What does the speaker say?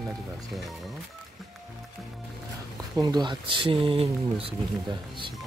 하지 마세요. 구봉도 아침 모습입니다. 지금.